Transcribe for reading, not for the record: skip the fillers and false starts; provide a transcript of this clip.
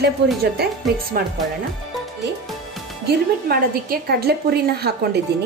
ಕಡಲೆಪುರಿ ಜೊತೆ ಮಿಕ್ಸ್ ಮಾಡ್ಕೊಳ್ಳೋಣ. ಇಲ್ಲಿ ಗಿರ್ಮಿಟ್ ಮಾಡೋದಕ್ಕೆ ಕಡಲೆಪುರಿನ ಹಾಕೊಂಡಿದ್ದೀನಿ.